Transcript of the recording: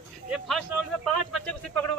ये first round में 5 बच्चे को सिर्फ पकड़ूंगा।